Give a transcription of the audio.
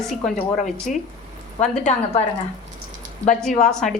அரிசி கொஞ்சம் ஊற வச்சு வந்துட்டாங்க பாருங்கள். பஜ்ஜி வாசம்.